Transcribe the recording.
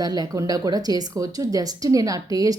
లేకుండా కూడా చేసుకోవచ్చు. జస్ట్ నేను ఆ టేస్ట్.